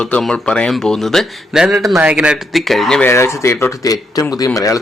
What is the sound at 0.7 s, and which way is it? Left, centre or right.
Speech, centre.